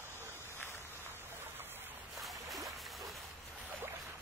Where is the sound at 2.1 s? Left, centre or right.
Centre.